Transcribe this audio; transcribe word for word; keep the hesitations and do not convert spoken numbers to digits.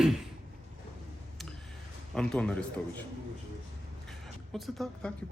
Антон Арестович. Оце так, так і.